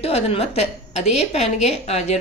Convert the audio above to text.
ಅದನ್ನು ಮತ್ತೆ ಅದೇ ಪ್ಯಾನ್ಗೆ ಆ.